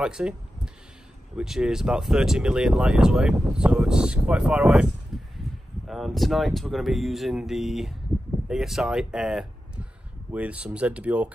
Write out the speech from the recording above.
Galaxy, which is about 30 million light years away, so it's quite far away. And tonight we're going to be using the ASI Air with some ZWO